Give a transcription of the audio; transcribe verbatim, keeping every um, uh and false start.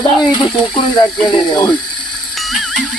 એ તો છોકરું રાખે.